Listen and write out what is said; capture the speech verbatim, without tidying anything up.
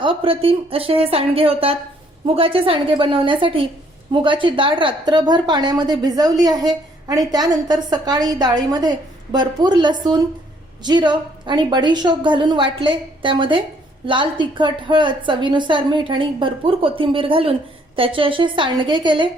अप्रतिम असे हे सांडगे होतात. मुगाचे सांडगे बनवण्यासाठी मुगाची डाळ रात्रभर पाण्यामध्ये भिजवली आहे आणि त्यानंतर सकाळी डाळीमध्ये भरपूर लसूण, जिरं आणि बडीशोप घालून वाटले. त्यामध्ये लाल तिखट, हळद, चवीनुसार मीठ आणि भरपूर कोथिंबीर घालून त्याचे असे सांडगे केले.